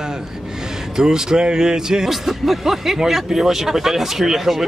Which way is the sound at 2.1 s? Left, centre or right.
Centre.